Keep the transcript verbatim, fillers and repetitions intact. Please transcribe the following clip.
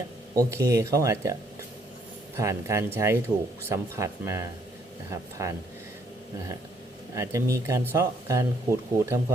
โอเคเขาอาจจะ ผ่านการใช้ถูกสัมผัสมานะครับผ่าน นะฮะ อาจจะมีการเซาะการขูดขูดทำความ